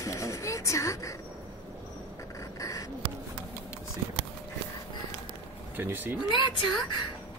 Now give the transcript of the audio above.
お姉ちゃん。 See her. Can you see? お姉ちゃん。